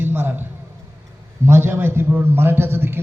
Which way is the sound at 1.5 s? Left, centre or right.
Right.